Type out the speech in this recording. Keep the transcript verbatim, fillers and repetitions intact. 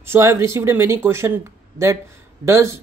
So I have received a many question that does